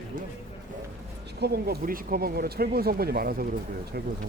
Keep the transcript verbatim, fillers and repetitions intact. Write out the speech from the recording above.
시커먼 거, 물이 시커먼 거는 철분 성분이 많아서 그런 거예요. 철분 성분.